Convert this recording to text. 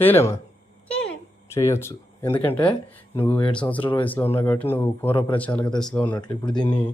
చేయలేమా? చేయొచ్చు. ఎందుకంటే నువ్వు 7 సంవత్సరాల వయసులో ఉన్నావు కాబట్టి నువ్వు పూర్వ ప్రచాలక దశలో ఉన్నట్లు. ఇప్పుడు దీన్ని